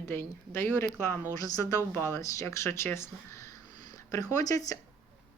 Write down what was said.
День. Даю рекламу, вже задовбалась, якщо чесно. Приходять.